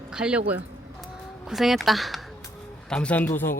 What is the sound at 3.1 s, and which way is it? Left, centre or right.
Speech, left.